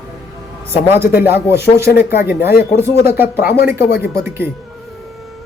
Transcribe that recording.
ಸಮಾಜದಲ್ಲಿ ಆಗುವ ಶೋಷಣೆಕ್ಕಾಗಿ ನ್ಯಾಯ ಕೊಡಿಸುವುದಕ್ಕಾಗಿ ಪ್ರಾಮಾಣಿಕವಾಗಿ ಬದುಕಿ.